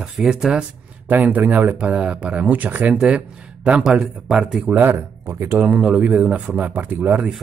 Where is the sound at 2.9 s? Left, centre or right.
Centre.